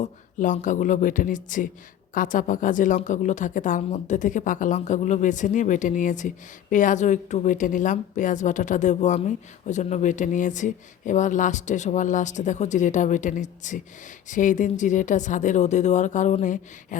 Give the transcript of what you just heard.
লঙ্কাগুলো বেটে নিচ্ছি। কাঁচা পাকা যে লঙ্কাগুলো থাকে তার মধ্যে থেকে পাকা লঙ্কাগুলো বেছে নিয়ে বেটে নিয়েছি। পেঁয়াজও একটু বেটে নিলাম, পেঁয়াজ বাটাটা দেবো আমি, ওই জন্য বেটে নিয়েছি। এবার লাস্টে, সবার লাস্টে দেখো জিরেটা বেটে নিচ্ছি। সেই দিন জিরেটা ছাদে রোদে দেওয়ার কারণে।